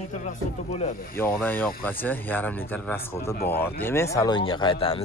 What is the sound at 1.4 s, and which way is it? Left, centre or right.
Speech, centre.